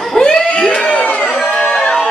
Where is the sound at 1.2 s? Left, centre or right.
Centre.